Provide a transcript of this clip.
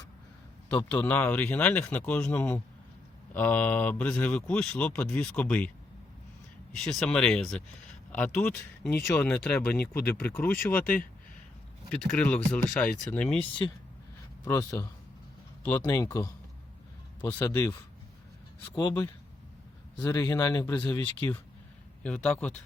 Тобто на оригінальних на кожному бризговику йшло по дві скоби. І ще саморези. А тут нічого не треба нікуди прикручувати. Підкрилок залишається на місці. Просто плотненько посадив скоби з оригінальних бризговичків. І отак от.